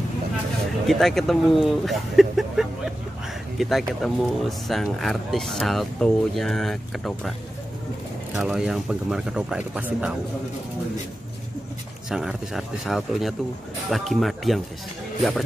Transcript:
Kita ketemu sang artis saltonya ketoprak. Kalau yang penggemar ketoprak itu pasti tahu. Sang artis-artis saltonya tuh lagi madiang, guys. Nggak.